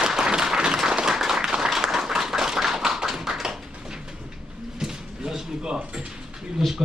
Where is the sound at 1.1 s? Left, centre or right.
Centre.